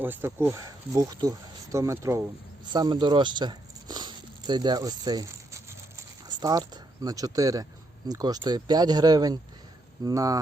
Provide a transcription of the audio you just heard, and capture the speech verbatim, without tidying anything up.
Ось таку бухту сто метрову. Саме дорожче це йде ось цей старт на чотири, він коштує п'ять гривень. На